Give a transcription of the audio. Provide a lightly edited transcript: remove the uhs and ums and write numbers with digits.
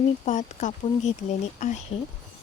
मी पात कापून घेतलेली आहे.